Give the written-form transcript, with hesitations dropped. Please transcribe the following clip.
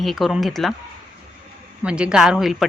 हे करून घेतला, म्हणजे गार होईल.